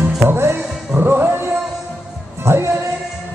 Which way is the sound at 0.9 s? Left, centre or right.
Right.